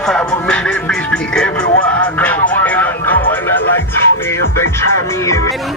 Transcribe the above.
With me, that bitch be everywhere I go. And I'm going out like Tony if they try me.